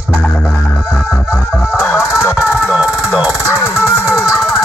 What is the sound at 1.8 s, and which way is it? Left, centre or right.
Fowl, left.